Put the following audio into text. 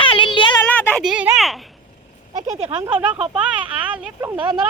Liab liab loj loj tag tid na. Kiag tim qhov nkhaus rau qhov pob av liab ploog ntawd ntag.